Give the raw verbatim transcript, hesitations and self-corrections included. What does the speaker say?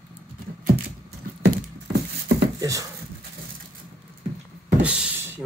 よいしょ。よし。